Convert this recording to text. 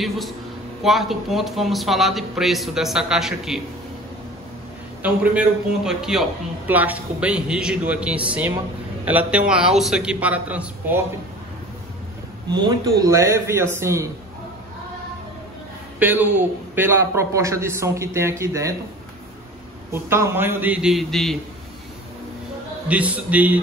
Quarto ponto, vamos falar de preço dessa caixa aqui. Então, o primeiro ponto aqui, ó, um plástico bem rígido aqui em cima. Ela tem uma alça aqui para transporte, muito leve, assim, pela proposta de som que tem aqui dentro. O tamanho de